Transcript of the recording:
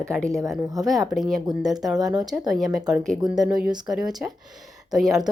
કાઢી લેવાનું. હવે આપણે અહીંયા ગુંદર તળવાનો છે, તો અહીંયા મેં કણકી ગુંદરનો યુઝ કર્યો છે. તો અહીંયા અડધો